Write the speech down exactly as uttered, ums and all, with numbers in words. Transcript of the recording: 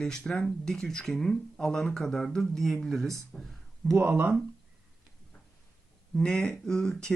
Birleştiren dik üçgenin alanı kadardır diyebiliriz. Bu alan N I K.